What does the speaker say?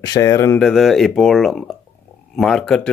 ഷെയറിന്റെത് ഇപ്പോൾ മാർക്കറ്റിൽ.